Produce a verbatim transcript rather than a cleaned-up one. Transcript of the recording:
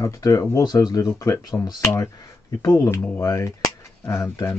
How to do it was those little clips on the side. You pull them away and then